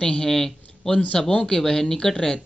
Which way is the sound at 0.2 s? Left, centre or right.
Centre.